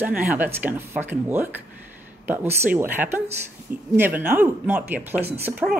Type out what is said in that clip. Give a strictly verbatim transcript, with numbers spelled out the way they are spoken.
Don't know how that's gonna fucking work, but we'll see what happens. You never know, it might be a pleasant surprise.